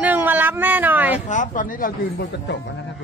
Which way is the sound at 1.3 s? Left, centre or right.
Left.